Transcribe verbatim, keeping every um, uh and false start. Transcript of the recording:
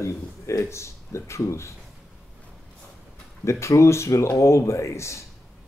You, it's the truth. The truth will always.